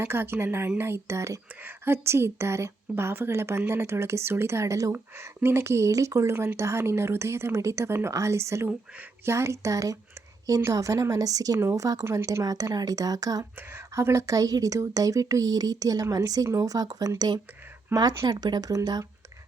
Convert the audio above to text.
ನನಗಾಗಿ ನನ್ನ ಅಣ್ಣ ಇದ್ದಾರೆ, ಅಜ್ಜಿ ಇದ್ದಾರೆ. ಭಾವಗಳ ಬಂಧನದೊಳಗೆ ಸುಳಿದಾಡಲು, ನಿನಗೆ ಹೇಳಿಕೊಳ್ಳುವಂತಹ, ನಿನ್ನ ಹೃದಯದ ಮಿಡಿತವನ್ನು ಆಲಿಸಲು ಯಾರಿದ್ದಾರೆ ಎಂದು ಅವನ ಮನಸ್ಸಿಗೆ ನೋವಾಗುವಂತೆ ಮಾತನಾಡಿದಾಗ ಅವಳ ಕೈ ಹಿಡಿದು, ದಯವಿಟ್ಟು ಈ ರೀತಿಯೆಲ್ಲ ಮನಸ್ಸಿಗೆ ನೋವಾಗುವಂತೆ ಮಾತನಾಡಬೇಡ ಬೃಂದ.